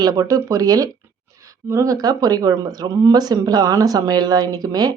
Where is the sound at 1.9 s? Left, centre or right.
Right.